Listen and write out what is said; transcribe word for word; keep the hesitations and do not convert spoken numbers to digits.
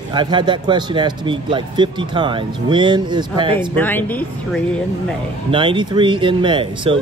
I've had that question asked to me like fifty times. When is Pat's I'll be birthday? ninety-three in May. ninety-three in May. So.